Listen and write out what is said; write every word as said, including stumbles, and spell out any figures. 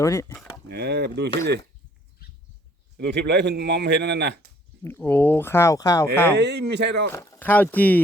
ยวนี่ เออไปดูคลิปดิ ดูคลิปเลยคุณมองไม่เห็นนั่นน่ะ โอ้ข้าวข้าวข้าว เอ้ยไม่ใช่หรอก ข้าวจี